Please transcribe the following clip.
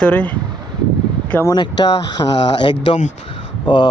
ভিতরে কেমন একটা একদম।